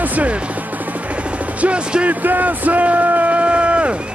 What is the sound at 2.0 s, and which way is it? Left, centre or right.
Speech, right.